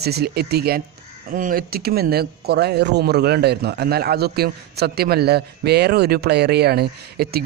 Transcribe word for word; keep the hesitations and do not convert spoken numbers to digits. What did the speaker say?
എത്തിക്കാൻ എത്തിക്കുമെന്ന് കുറേ റൂമറുകൾ ഉണ്ടായിരുന്നു. എന്നാൽ അതൊക്കെയും സത്യമല്ല, വേറെ ഒരു പ്ലെയറെയാണ് എത്തിക്കുന്നത്.